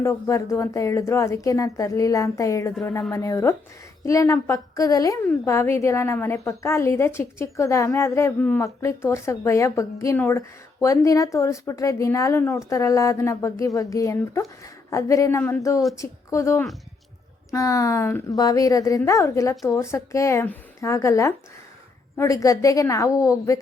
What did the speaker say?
ಹೋಗ್ಬಾರ್ದು ಅಂತ ಹೇಳಿದ್ರು. ಅದಕ್ಕೆ ನಾನು ತರಲಿಲ್ಲ ಅಂತ ಹೇಳಿದ್ರು ನಮ್ಮ ಮನೆಯವರು. ಇಲ್ಲೇ ನಮ್ಮ ಪಕ್ಕದಲ್ಲಿ ಬಾವಿ ಇದೆಯಲ್ಲ, ನಮ್ಮ ಮನೆ ಪಕ್ಕ, ಅಲ್ಲಿದೆ ಚಿಕ್ಕ ಚಿಕ್ಕದು ಆಮೆ. ಆದರೆ ಮಕ್ಳಿಗೆ ತೋರ್ಸೋಕೆ ಭಯ, ಬಗ್ಗಿ ನೋಡಿ ಒಂದಿನ ತೋರಿಸ್ಬಿಟ್ರೆ ದಿನಾಲೂ ನೋಡ್ತಾರಲ್ಲ ಅದನ್ನು ಬಗ್ಗಿ ಬಗ್ಗಿ ಅಂದ್ಬಿಟ್ಟು. ಅದು ಬೇರೆ ನಮ್ಮದು ಚಿಕ್ಕದು ಬಾವಿ ಇರೋದ್ರಿಂದ ಅವ್ರಿಗೆಲ್ಲ ತೋರ್ಸೋಕ್ಕೆ ಆಗಲ್ಲ. ನೋಡಿ, ಗದ್ದೆಗೆ ನಾವು ಹೋಗ್ಬೇಕು.